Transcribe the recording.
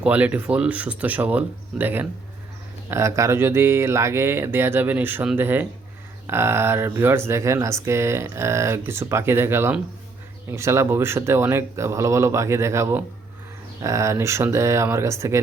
কোয়ালিটিফুল, সুস্থ সবল। দেখেন, কারো যদি লাগে দেয়া যাবে নিঃসন্দেহে। আর ভিউয়ার্স দেখেন, আজকে কিছু পাখি দেখালাম। ইনশাল্লাহ ভবিষ্যতে অনেক ভালো ভালো পাখি দেখাবো। নিঃসন্দেহে আমার কাছ থেকে।